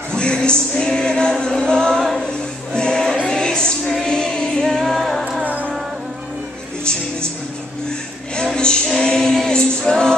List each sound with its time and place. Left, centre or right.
0.1 s music: centre
3.8 s music: centre
4.1 s music: centre
4.8 s music: centre
5.4 s music: right
6.8 s music: centre
8.8 s music: centre